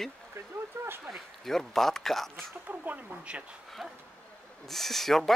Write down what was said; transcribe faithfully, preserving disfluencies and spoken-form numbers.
Къде отиваш, Мари? You're bad cat. Защо прогони момчето? А? This is your bike.